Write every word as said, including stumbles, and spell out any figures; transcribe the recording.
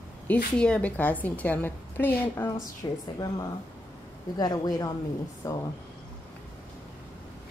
He's here because he tell me plain and straight, say, Grandma, you gotta wait on me. So.